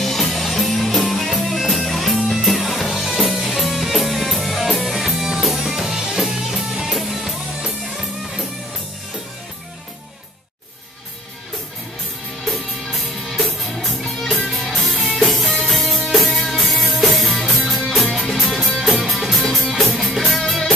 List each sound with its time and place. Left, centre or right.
0.0 s music: centre
13.3 s music: centre